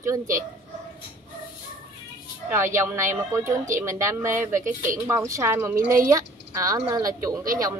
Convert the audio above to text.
Chú anh chị. Rồi dòng này mà cô chú anh chị mình đam mê về cái kiểng bonsai mà mini á, nên là chuộng cái dòng.